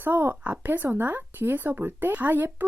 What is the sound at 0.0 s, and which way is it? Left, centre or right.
Speech, right.